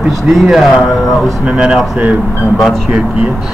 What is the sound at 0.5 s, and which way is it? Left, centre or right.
Speech, centre.